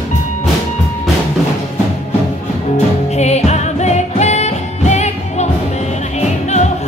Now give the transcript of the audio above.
Hey, I'm a redneck woman, I ain't no